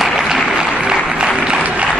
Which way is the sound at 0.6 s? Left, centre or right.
Centre.